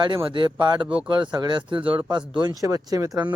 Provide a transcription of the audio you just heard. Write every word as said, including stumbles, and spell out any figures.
गाडीमध्ये पाट, बोकड सगळे असतील. जवळपास दोनशे बच्चे मित्रांनो.